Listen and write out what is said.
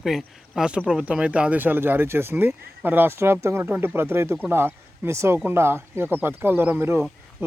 రాష్ట్ర ప్రభుత్వం అయితే ఆదేశాలు జారీ చేసింది. మరి రాష్ట్ర వ్యాప్తంగా ఉన్నటువంటి ప్రతి రైతు కూడా మిస్ అవ్వకుండా ఈ యొక్క పథకాల ద్వారా మీరు.